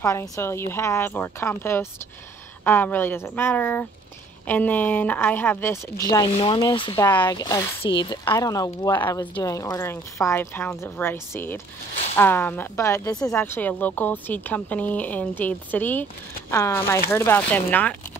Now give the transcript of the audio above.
Potting soil you have or compost, really doesn't matter. And then I have this ginormous bag of seeds. I don't know what I was doing ordering 5 pounds of rice seed. But this is actually a local seed company in Dade City. I heard about them not